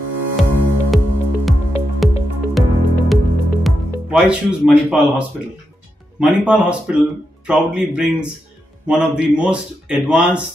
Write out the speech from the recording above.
Why choose Manipal Hospital? Manipal Hospital proudly brings one of the most advanced